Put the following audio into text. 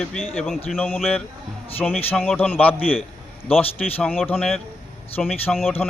BJP এবং তৃণমূলের শ্রমিক সংগঠন বাদ দিয়ে 10টি সংগঠনের শ্রমিক সংগঠন।